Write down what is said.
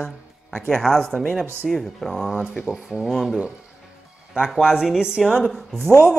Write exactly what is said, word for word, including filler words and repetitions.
Aqui é raso também, não é possível. Pronto, ficou fundo. Tá quase iniciando. Vou